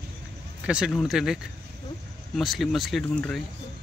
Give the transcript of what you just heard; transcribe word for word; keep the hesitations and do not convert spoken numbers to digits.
कैसे ढूंढते देख, मछली मछली ढूंढ रही।